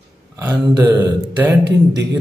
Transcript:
And 13 degree.